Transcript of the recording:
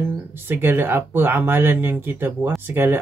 Segala apa amalan yang kita buat, segala